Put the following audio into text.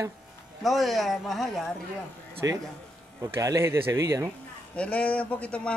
No, de más allá, arriba. ¿Sí? Más allá. Porque Alex es de Sevilla, ¿no? Él es un poquito más.